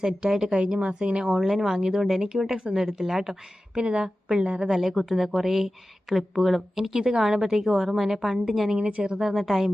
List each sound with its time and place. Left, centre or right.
0.0 s speech: centre
1.3 s a woman's voice: centre
3.8 s a woman's voice: centre
8.8 s speech: right
9.1 s a woman's voice: centre